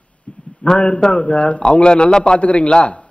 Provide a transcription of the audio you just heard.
இருக்காங்க சார். அவங்கள நல்லா பாத்துக்கிறீங்களா?